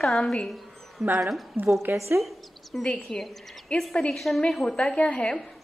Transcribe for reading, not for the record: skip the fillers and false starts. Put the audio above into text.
काम भी। मैडम वो कैसे? देखिए, इस परीक्षण में होता क्या है।